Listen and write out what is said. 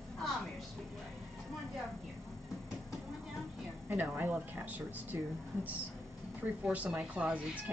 Come here, sweetheart. Come on down here. Come on down here. I know, I love cat shirts too. It's 3/4 of my closet's cat.